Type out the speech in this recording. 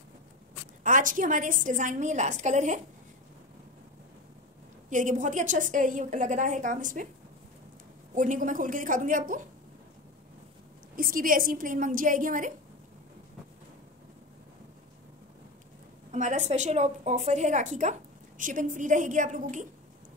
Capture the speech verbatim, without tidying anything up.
आज की हमारे इस डिज़ाइन में ये लास्ट कलर है। ये देखिए बहुत ही अच्छा ये लग रहा है काम इस पर। ओढ़ने को मैं खोल के दिखा दूंगी आपको। इसकी भी ऐसी प्लेन मंगजी आएगी हमारे। हमारा स्पेशल ऑफर है राखी का, शिपिंग फ्री रहेगी आप लोगों की।